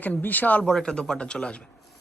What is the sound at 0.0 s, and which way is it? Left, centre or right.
Speech, left.